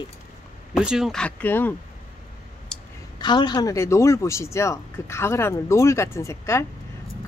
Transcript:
요즘 가끔 가을 하늘에 노을 보시죠? 그 가을 하늘 노을 같은 색깔.